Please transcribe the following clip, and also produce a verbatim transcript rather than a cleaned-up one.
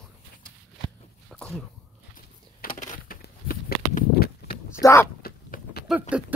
A clue. Stop!